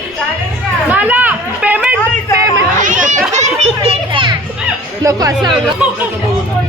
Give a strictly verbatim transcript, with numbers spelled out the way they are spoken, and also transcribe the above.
मला payment payment नको असं.